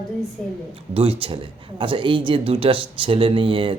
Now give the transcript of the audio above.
দুই ছেলে। দুই ছেলে। আচ্ছা, এই যে দুইটা ছেলে নিয়ে